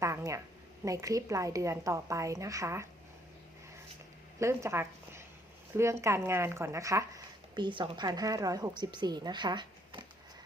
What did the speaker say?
ต่างๆเนี่ยในคลิปรายเดือนต่อไปนะคะ เริ่มจาก เรื่องการงานก่อนนะคะ ปี 2564 นะคะ